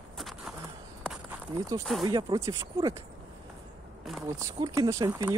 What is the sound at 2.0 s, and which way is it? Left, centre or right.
Speech, centre.